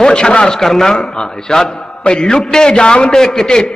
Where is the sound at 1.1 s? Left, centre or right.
Left.